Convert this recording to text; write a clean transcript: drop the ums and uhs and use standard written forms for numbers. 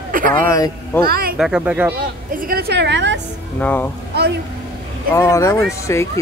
Hi. Oh, Hi. Back up, back up. Is he gonna try to ram us? No. Oh, that one's shaky.